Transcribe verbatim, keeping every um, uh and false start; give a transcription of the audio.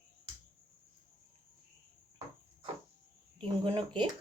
ডিমগুলোকে।